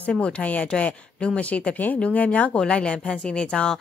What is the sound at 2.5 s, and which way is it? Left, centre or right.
Speech, left.